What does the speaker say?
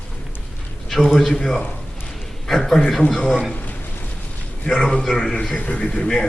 적어지며 백발이 성성한 여러분들을 이렇게 보게 되면.